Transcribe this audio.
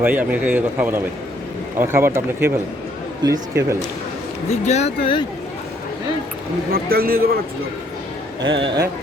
ভাই, আমি খাবো না ভাই, আমার খাবারটা আপনি খেয়ে ফেলেন, প্লিজ খেয়ে ফেলেন। জিজ্ঞাসা তো এই। আমি তোমার তেল নিয়ে যাবো লাগছিল। হ্যাঁ।